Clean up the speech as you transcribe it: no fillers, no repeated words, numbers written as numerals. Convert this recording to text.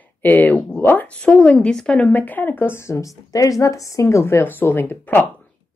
While solving these kind of mechanical systems, there is not a single way of solving the problem.